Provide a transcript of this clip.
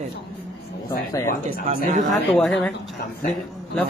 207,000 นี่คือค่าตัวใช่ไหม 300,000 แล้ว